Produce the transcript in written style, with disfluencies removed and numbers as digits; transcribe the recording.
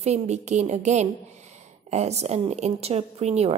Phim Begin Again as an entrepreneur.